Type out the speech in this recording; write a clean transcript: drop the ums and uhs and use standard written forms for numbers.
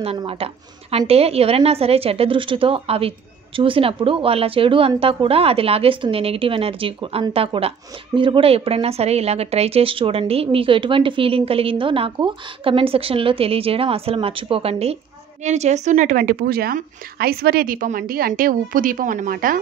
అనమాట. అంటే ఎవరైనా సరే చెడ్డ దృష్టితో అవి చూసినప్పుడు వాళ్ళ చెడు అంతా కూడా అది లాగేస్తుంది, నెగిటివ్ ఎనర్జీ అంతా కూడా. మీరు కూడా ఎప్పుడైనా సరే ఇలాగ ట్రై చేసి చూడండి. మీకు ఎటువంటి ఫీలింగ్ కలిగిందో నాకు కమెంట్ సెక్షన్లో తెలియజేయడం అసలు మర్చిపోకండి. నేను చేస్తున్నటువంటి పూజ ఐశ్వర్య దీపం అండి, అంటే ఉప్పు దీపం అన్నమాట.